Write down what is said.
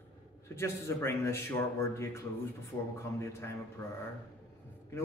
So just as I bring this short word to a close before we come to a time of prayer, you know.